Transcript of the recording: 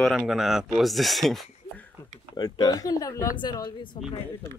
I'm gonna post this thing. But Golconda vlogs are always for private.